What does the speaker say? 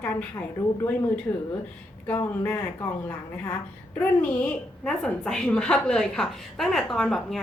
การถ่ายรูปด้วยมือถือกล้องหน้ากล้องหลังนะคะ รุ่นนี้น่าสนใจมากเลยค่ะ ตั้งแต่ตอนแบบงาน